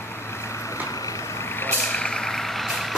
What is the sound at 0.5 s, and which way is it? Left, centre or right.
Vehicle, left.